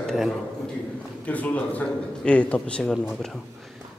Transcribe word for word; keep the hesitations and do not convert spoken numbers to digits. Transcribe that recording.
ध्यान ए तपस्या गर्नुभएको ठाउँ।